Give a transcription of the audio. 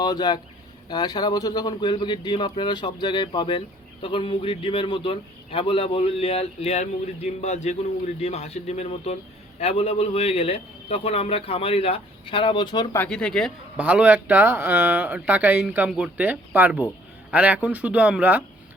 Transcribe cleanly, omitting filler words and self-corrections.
যাক। সারা বছর যখন কোয়েল পাখির ডিম আপনারা সব জায়গায় পাবেন, তখন মুগরির ডিমের মতন available, layer layer মুগরির ডিম বা যে কোনো মুগরির ডিম, হাঁসের ডিমের মতন অ্যাভেলেবল হয়ে গেলে তখন আমরা খামারিরা সারা বছর পাখি থেকে ভালো একটা টাকা ইনকাম করতে পারবো। আর এখন শুধু আমরা